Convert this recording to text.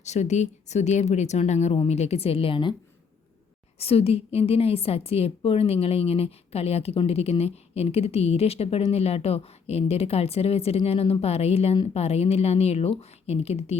ശ്രുതി ശ്രുതിയെ പിടിച്ചുകൊണ്ട് അങ്ങ് റൂമിലേക്ക് ചെല്ലുകയാണ്. ശ്രുതി, എന്തിനാ ഈ സച്ചി എപ്പോഴും നിങ്ങളെ ഇങ്ങനെ കളിയാക്കിക്കൊണ്ടിരിക്കുന്നത്? എനിക്കിത് തീരെ ഇഷ്ടപ്പെടുന്നില്ല കേട്ടോ. എന്റെ ഒരു കൾച്ചർ വെച്ചിട്ട് ഞാനൊന്നും പറയുന്നില്ല എന്നേ ഉള്ളൂ. എനിക്കിത്.